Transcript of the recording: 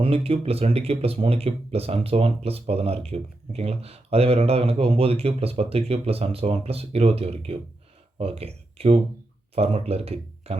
1 cube plus 2 cube plus 3 cube plus and so on plus 16 cube. ஓகேங்களா? அதே மாதிரி ரெண்டாவது கணக்கு 9 cube plus 10 cube plus and so on plus 21 cube. Okay, cube ஃபார்மெட்டில் இருக்குது.